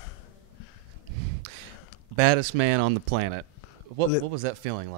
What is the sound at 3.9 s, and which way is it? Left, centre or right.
Speech, right.